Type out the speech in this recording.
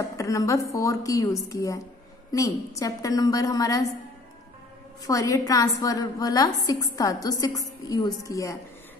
Chapter number 4 की use किया है, नहीं, चैप्टर नंबर हमारा फूरियर ट्रांसफर वाला 6 था तो 6 यूज किया है।